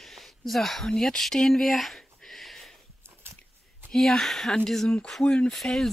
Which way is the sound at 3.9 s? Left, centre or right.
Centre.